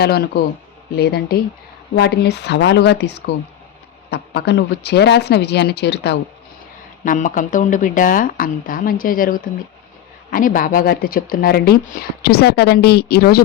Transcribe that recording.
అనుకో, లేదంటే వాటిని సవాలుగా తీసుకో. తప్పక నువ్వు చేరాల్సిన విజయాన్ని చేరుతావు. నమ్మకంతో ఉండు బిడ్డా, అంతా మంచిగా జరుగుతుంది అని బాబాగారితో చెప్తున్నారండి. చూశారు కదండి ఈరోజు.